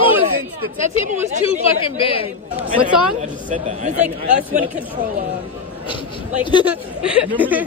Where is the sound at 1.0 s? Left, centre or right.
Right.